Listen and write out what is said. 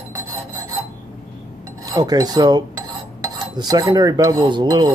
Okay, so the secondary bevel is a little